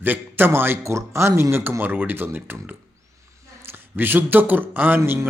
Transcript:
വ്യക്തമായി ഖുർആൻ നിങ്ങൾക്ക് മറുപടി തന്നിട്ടുണ്ട്. വിശുദ്ധ ഖുർആൻ നിങ്ങൾ.